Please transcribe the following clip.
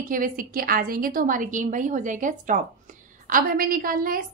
लिखे हुए सिक्के आ जाएंगे तो हमारे गेम वही हो जाएगा स्टॉप। अब हमें निकालना है।